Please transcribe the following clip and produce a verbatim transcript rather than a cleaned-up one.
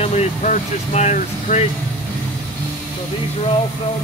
We purchased Myers Creek. So these are all filled.